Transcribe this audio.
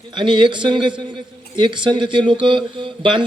आणि एक संघ ते लोक बांध.